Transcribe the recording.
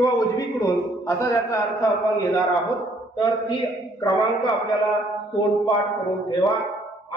किंवा उजवीकडून असा त्याचा अर्थ आपण घेणार आहोत. तर ती क्रमांक आपल्याला तोंडपाठ करून ठेवा.